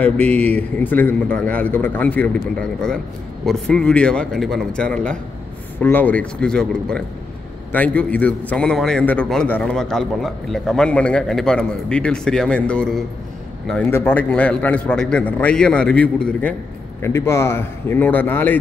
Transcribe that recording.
எப்படி இன்ஸ்டலேஷன் பண்ணுறாங்க, அதுக்கப்புறம் கான்ஃபிகர் எப்படி பண்ணுறாங்கன்றத ஒரு ஃபுல் வீடியோவாக கண்டிப்பாக நம்ம சேனலில் ஃபுல்லாக ஒரு எக்ஸ்க்ளூசிவாக கொடுக்க போகிறேன். Thank you. இது சம்மந்தமான எந்த டவுட்னாலும் தாராளமாக கால் பண்ணலாம், இல்லை கமெண்ட் பண்ணுங்கள். கண்டிப்பாக நம்ம டீட்டெயில்ஸ் தெரியாமல் எந்த ஒரு நான் இந்த ப்ராடக்ட் இல்லை, எலக்ட்ரானிக்ஸ் ப்ராடக்ட் நிறைய நான் ரிவ்யூ கொடுத்துருக்கேன். கண்டிப்பாக என்னோடய நாலேஜ்.